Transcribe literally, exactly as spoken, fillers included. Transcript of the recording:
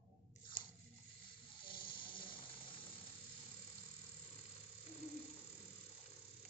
(no speech)